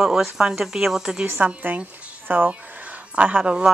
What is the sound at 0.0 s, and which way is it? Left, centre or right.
Speech, centre.